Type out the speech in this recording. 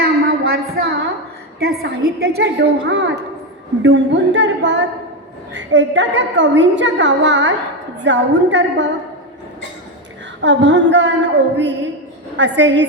आम्हा वारसा त्या साहित्याच्या डोहात डुंबून तर बघ, एकदा त्या कवींच्या गावात जाऊन तर बघ. अभंगन ओवी असे ही.